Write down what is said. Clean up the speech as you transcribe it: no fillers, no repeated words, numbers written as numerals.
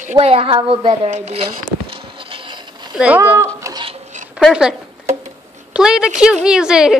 Wait, I have a better idea. There you go. Perfect. Play the cute music.